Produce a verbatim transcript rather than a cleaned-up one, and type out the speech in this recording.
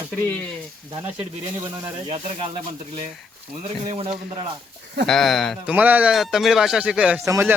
रात्री धनाशेठ बिर्याणी बनवणार आहे. यात्रा घालला मंत्रीले. हा, तुम्हाला तमिळ भाषा शिक समजली.